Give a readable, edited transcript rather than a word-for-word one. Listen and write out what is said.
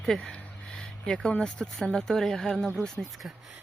Яка у нас тут санаторія гарна Брусницька.